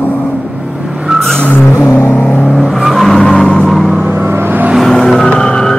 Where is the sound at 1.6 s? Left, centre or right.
Left.